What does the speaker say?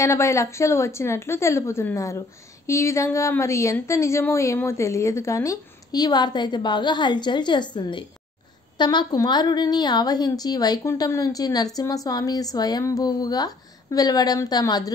80 లక్షలు వచ్చినట్లు తెలుపుతున్నారు. ఈ విధంగా మరి ఎంత నిజమో ఏమో తెలియదు, కానీ ఈ వార్త అయితే బాగా హల్చల్ చేస్తుంది. తమ కుమారుడిని ఆవహించి వైకుంఠం నుంచి నరసింహస్వామి స్వయంభువుగా వెలవడం తమ